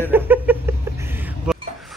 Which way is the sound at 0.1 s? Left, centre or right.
Centre.